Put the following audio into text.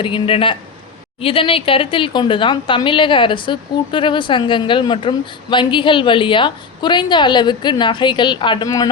வருகின்றன. இதனை கருத்தில் கொண்டுதான் தமிழக அரசு கூட்டுறவு சங்கங்கள் மற்றும் வங்கிகள் வழியாக குறைந்த அளவுக்கு நகைகள் அடமானம்.